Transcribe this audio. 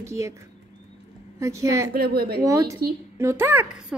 Belgijek. Takie. Tam w ogóle były Belgijki. No tak, są.